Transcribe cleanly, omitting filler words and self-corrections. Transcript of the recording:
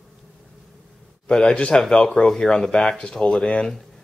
But I just have Velcro here on the back just to hold it in.